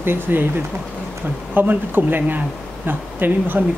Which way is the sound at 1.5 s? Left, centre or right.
Right.